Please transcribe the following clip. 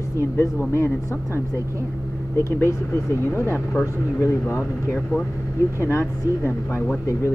The invisible man, and sometimes they can. They can basically say, you know that person you really love and care for? You cannot see them by what they really